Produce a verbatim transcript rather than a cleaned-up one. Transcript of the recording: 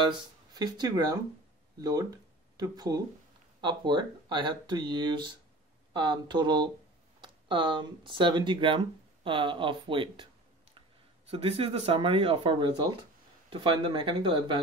Was fifty gram load to pull upward, I had to use um, total um, seventy gram uh, of weight. So this is the summary of our result to find the mechanical advantage.